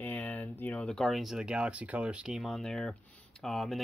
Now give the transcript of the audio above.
And you know, the Guardians of the Galaxy color scheme on there. And